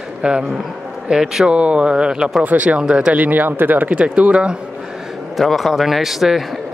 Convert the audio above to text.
He hecho la profesión de delineante de arquitectura, trabajado en este.